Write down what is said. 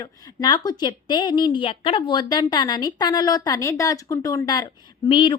నాకు చెప్తే నేను ఎక్కడ వద్దంటానని తనలో తనే దాచుకుంటూ ఉంటారు. మీరు.